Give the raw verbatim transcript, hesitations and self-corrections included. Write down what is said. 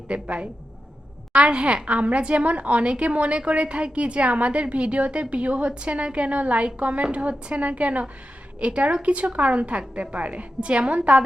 পাই। আর হ্যাঁ, আমরা যেমন অনেকে মনে করে থাকি যে আমাদের ভিডিওতে ভিউ হচ্ছে না কেন, লাইক কমেন্ট হচ্ছে না কেন, এটারও কিছু কারণ থাকতে পারে। যেমন তাদের।